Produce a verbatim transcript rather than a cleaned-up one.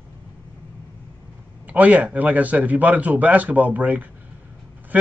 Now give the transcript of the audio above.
Oh, yeah, and like I said, if you bought into a basketball break,